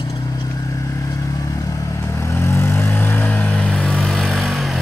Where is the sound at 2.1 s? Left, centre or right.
Left.